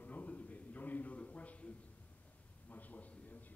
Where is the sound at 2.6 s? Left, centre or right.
Left.